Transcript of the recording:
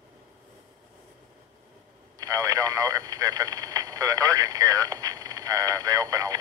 Well, they don't know if it's for the urgent care. They open a